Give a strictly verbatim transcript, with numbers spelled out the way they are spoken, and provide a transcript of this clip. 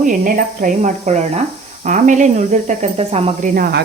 ಎಣ್ಣೆಲ್ಲ fry ಮಾಡ್ಕೊಳ್ಳೋಣ. ಆಮೇಲೆ ನುಳಿದಿರ್ತಕ್ಕಂಥ ಸಾಮಗ್ರಿನ.